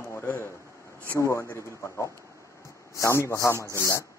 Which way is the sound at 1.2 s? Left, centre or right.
Left.